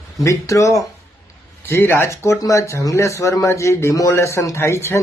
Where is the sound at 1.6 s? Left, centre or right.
Left.